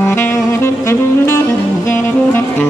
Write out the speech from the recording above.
(no speech)